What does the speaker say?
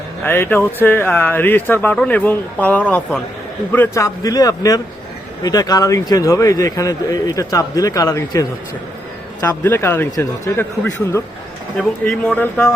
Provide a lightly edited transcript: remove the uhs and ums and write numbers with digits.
এটা হচ্ছে register button এবং power of on. উপরে চাপ দিলে আপনার এটা কালারিং চেঞ্জ হবে। এই যে এখানে এটা চাপ দিলে কালারিং চেঞ্জ হচ্ছে, চাপ দিলে কালারিং চেঞ্জ হচ্ছে। এটা খুবই সুন্দর। এবং এই মডেলটা।